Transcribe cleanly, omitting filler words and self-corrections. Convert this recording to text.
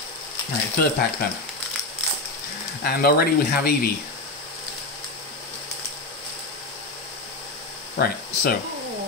Alright, third pack then. And already we have Eevee. Right, so.